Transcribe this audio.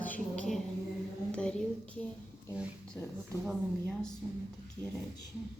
Чики, тарілки і от готували м'ясо на такі речі.